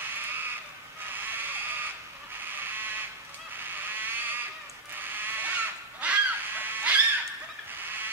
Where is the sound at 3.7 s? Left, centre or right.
Right.